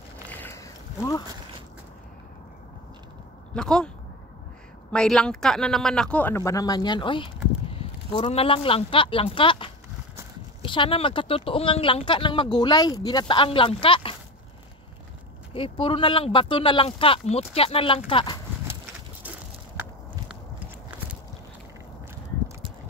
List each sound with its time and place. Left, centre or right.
0.3 s a sound: centre
3.5 s speech: centre
4.9 s speech: centre; by 14.1 s left
15.5 s speech: left